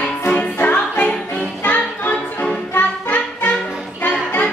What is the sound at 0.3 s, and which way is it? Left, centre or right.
Music, left.